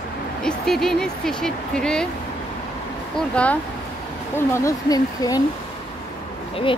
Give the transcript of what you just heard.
İstediğiniz çeşit türü burada bulmanız mümkün. Evet.